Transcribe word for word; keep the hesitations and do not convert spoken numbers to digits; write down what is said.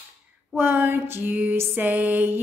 Won't you say